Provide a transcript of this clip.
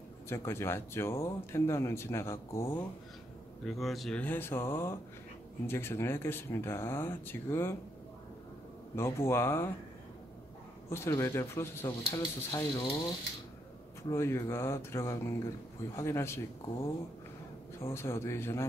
근처까지 왔죠. Tendon은 지나갔고 Lugols를 해서 injection을 했겠습니다. 지금 nerve와 posteromedial process of talus 사이로 fluid가 들어가는 걸 확인할 수 있고 서서히 adhesion.